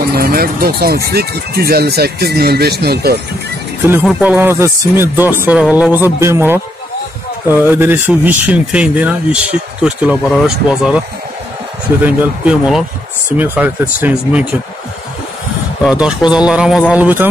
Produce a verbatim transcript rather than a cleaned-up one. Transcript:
Nomer to'qson uchlik ikki yuz ellik sakkiz nol besh nol to'rt. Telefon olganlarda sement dosh so'raganlar bo'lsa bemalol adresi Vishkining tengida, Vishki to'rt kilo baravar bozori. Shu yerdan kelib bemalol sement xarid etishingiz mumkin. Dosh bozorlar ham hozir olib o'tamiz.